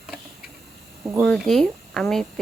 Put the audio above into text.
গুঁড়ো দিয়ে আমি।